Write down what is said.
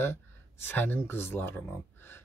Sənin qızlarının.